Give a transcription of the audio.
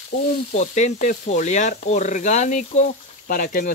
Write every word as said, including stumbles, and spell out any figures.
Un potente foliar orgánico para que nuestra